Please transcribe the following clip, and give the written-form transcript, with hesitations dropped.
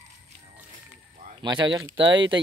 Mà sao dắt tới tới.